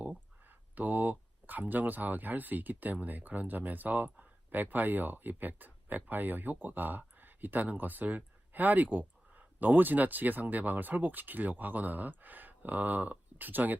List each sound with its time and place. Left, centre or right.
0.0 s speech: right